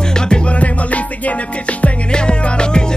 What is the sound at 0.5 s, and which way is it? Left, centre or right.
Music, left.